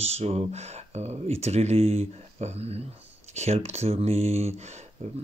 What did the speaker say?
It really helped me.